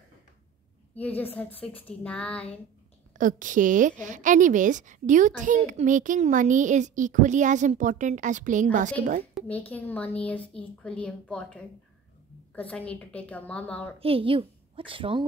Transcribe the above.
You just said 69. Okay. Anyways, do you think making money is equally as important as playing basketball? I think making money is equally important because I need to take your mom out. Hey, you, what's wrong?